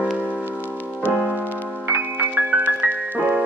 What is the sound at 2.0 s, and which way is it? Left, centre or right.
Music, right.